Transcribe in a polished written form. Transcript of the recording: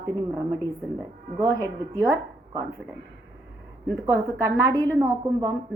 ത്തിനും റെമഡീസ് ഉണ്ട്. Go ahead with your confident. കണ്ണാടിയിൽ നോക്കുമ്പം.